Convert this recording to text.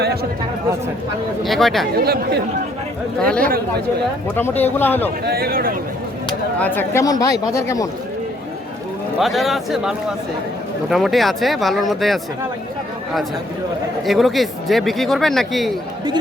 আচ্ছা, এ কয়টা তাহলে মোটামুটি এগুলা হলো। আচ্ছা, কেমন ভাই বাজার কেমন? বাজার আছে, ভালো আছে। মোটামুটি আছে, ভালোর মধ্যেই আছে। আচ্ছা, এগুলো কি যে বিক্রি করবেন নাকি?